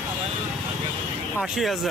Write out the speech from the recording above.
80,000।